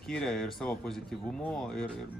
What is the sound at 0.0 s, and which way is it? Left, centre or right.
Speech, centre.